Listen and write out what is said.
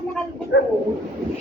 Nakalbo.